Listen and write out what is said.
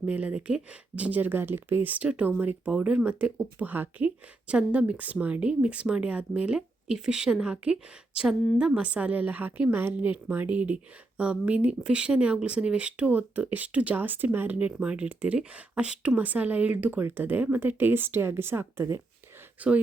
ಮೇಲೆ ಅದಕ್ಕೆ ginger garlic paste, turmeric powder ಮತ್ತು ಉಪ್ಪು ಹಾಕಿ ಚೆಂದ ಮಿಕ್ಸ್ ಮಾಡಿ. ಮಿಕ್ಸ್ ಮಾಡಿ ಆದಮೇಲೆ ಈ ಫಿಶನ್ನು ಹಾಕಿ ಚೆಂದ ಮಸಾಲೆ ಎಲ್ಲ ಹಾಕಿ ಮ್ಯಾರಿನೇಟ್ ಮಾಡಿ ಇಡಿ. ಫಿಶನ್ನು ಯಾವಾಗಲೂ ಸಹ ನೀವು ಎಷ್ಟು ಹೊತ್ತು ಎಷ್ಟು ಜಾಸ್ತಿ ಮ್ಯಾರಿನೇಟ್ ಮಾಡಿರ್ತೀರಿ ಅಷ್ಟು ಮಸಾಲ ಇಳಿದುಕೊಳ್ತದೆ ಮತ್ತು ಟೇಸ್ಟಿಯಾಗಿ ಸಹ ಆಗ್ತದೆ. ಸೊ.